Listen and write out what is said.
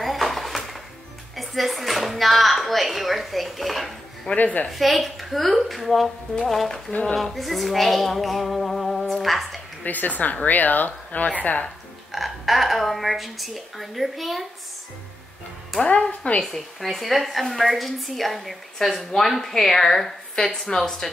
This is not what you were thinking. What is it? Fake poop? This is fake. It's plastic. At least it's not real. And what's that? Uh-oh, emergency underpants? What? Let me see. Can I see this? Emergency underpants. It says one pair fits most